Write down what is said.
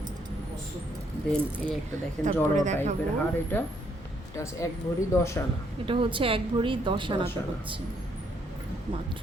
দেন এই একটা দেখেন, তারপরে জড়ো টাইপের দেখাবো। হার, এটা আছে 1 ভরি 10 আনা। এটা হচ্ছে 1 ভরি 10 আনাতে 10 আনা। পাচ্ছি মাত্র।